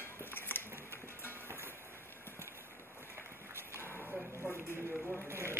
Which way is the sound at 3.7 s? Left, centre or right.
Left.